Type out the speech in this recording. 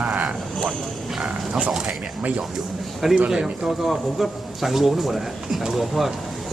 บ่อน ทั้งสองแห่งเนี่ยไม่ยอมหยุด อันนี้ไม่ใช่ครับก็ผมก็สั่งรวมทั้งหมดนะฮะสั่งรวมเพราะว่า